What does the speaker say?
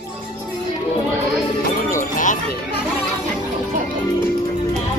I wonder what happened.